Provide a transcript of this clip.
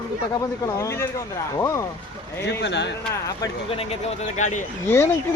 ತಗೊಬಂದಿ ಕಣ. ಓ. ಗಾಡಿ. ಏನಕ್ಕೆ?